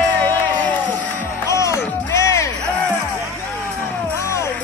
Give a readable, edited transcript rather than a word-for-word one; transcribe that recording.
Oh, man!